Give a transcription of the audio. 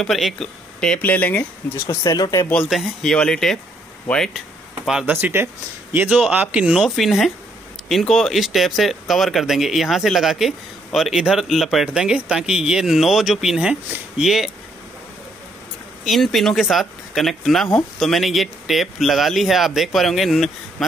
पर एक टेप ले लेंगे जिसको सेलो टेप बोलते हैं, ये वाली टेप, वाइट पारदर्शी टेप। ये जो आपकी 9 पिन है इनको इस टेप से कवर कर देंगे, यहाँ से लगा के और इधर लपेट देंगे ताकि ये 9 जो पिन है ये इन पिनों के साथ कनेक्ट ना हो। तो मैंने ये टेप लगा ली है, आप देख पा रहे होंगे।